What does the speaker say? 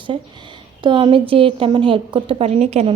তো আমি যে তেমন হেল্প করতে পারিনি, কেন।